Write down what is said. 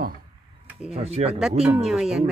Ayan. Pagdating nyo, ayan,